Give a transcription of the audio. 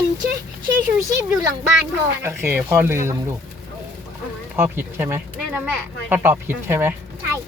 ชื่อชูชีพอยู่หลังบ้านพ่อนะ โอเค พ่อลืมลูก พ่อผิดใช่ไหม นี่นะแม่ พ่อตอบผิดใช่ไหม ใช่